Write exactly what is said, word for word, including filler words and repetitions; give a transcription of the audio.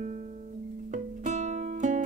(no speech)